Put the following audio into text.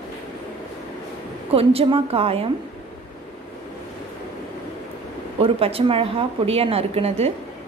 கொஞ்சமாக காயம், ஒரு பச்சை மிளகா பொடியாக நறுக்குனது.